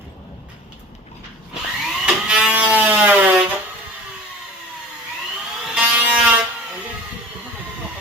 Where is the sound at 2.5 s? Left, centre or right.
Right.